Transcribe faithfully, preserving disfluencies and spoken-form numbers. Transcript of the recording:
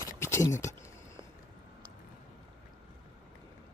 밑에 있는데.